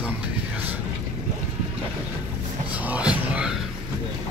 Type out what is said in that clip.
Там пиздец. Слава, слава.